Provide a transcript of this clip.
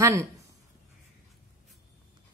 Dhan.